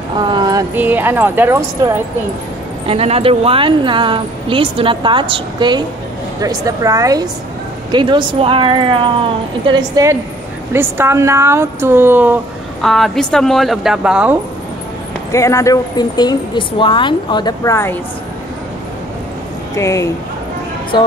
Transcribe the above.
The roster, I think. And another one, please do not touch, okay? There is the price. Okay, those who are interested, please come now to Vista Mall of Davao. Okay, another painting, this one, oh, the price. Okay. So,